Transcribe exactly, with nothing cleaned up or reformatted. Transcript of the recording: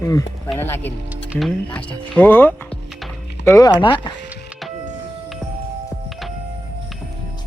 Final ಹಾಕಿನಿ. ಹ್ಮ್. Last. ಓ ಓ ಅಣ್ಣ.